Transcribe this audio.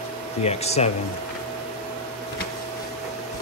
the X7.